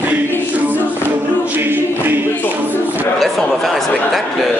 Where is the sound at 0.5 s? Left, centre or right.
Right.